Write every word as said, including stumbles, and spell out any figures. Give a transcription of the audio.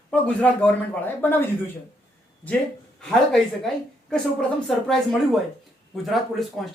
પણ ગુજરાત ગવર્મેન્ટ વાળાએ બનાવી દીધું છે. જે હાલ કહી શકાય કે સૌપ્રથમ સરપ્રાઇઝ મળ્યું હોય ગુજરાત પોલીસ.